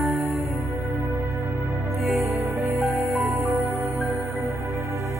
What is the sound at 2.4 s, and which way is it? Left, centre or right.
Music, right.